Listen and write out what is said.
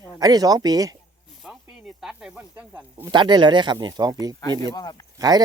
อันนี้2 ปี 2 ปีนี่ตัดได้บ่จังสัน ตัดได้เลยได้ครับนี่2 ปีนิด ขายได้บ่ครับ ๆขาย